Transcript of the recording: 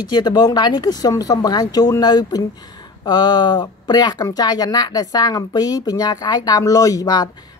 ជាដំបងដៃនេះគឺខ្ញុំសូមបង្ហាញជូននៅព្រះកំចាយនៈដែលសាងអំពីបញ្ញាក្អែកដើមលុយបាទ។